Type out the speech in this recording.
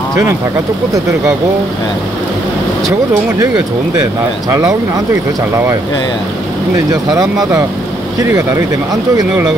저는 바깥쪽부터 들어가고 최고 좋은 건 여기가 좋은데 잘 나오기는 안쪽이 더 잘 나와요. 근데 이제 사람마다 길이가 다르기 때문에 안쪽에 넣으려고.